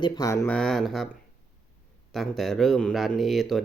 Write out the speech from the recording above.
ที่ผ่านมานะครับ ตั้งแต่เริ่ม run-in ตัว